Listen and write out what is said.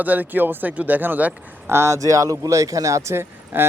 বাজারে কি অবস্থা একটু দেখানো যাক। যে আলুগুলো এখানে আছে।